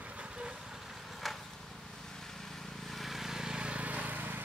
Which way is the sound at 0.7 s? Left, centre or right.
Centre.